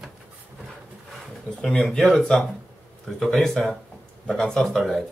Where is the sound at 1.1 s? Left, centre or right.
Centre.